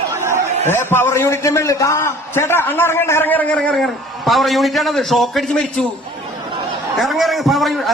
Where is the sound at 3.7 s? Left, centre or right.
Centre.